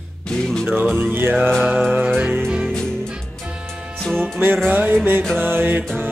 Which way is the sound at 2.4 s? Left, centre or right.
Centre.